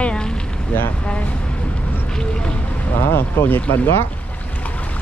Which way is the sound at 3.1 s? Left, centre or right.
Left.